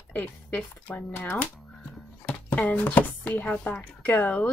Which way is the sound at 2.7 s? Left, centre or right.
Left.